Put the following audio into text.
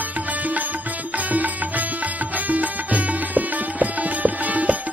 (no speech)